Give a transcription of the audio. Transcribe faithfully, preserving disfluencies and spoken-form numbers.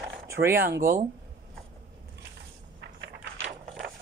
Triangle.